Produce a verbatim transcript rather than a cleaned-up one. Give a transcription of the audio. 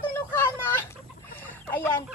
Tunuka na. Ayan.